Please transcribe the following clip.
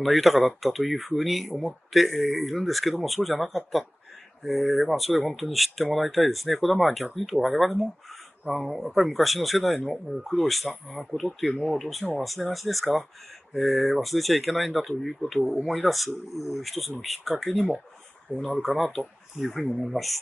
豊かだったというふうに思っているんですけども、そうじゃなかった。まあ、それ本当に知ってもらいたいですね。これはまあ逆に言うと我々も、やっぱり昔の世代の苦労したことっていうのをどうしても忘れがちですから、忘れちゃいけないんだということを思い出す一つのきっかけにもなるかなというふうに思います。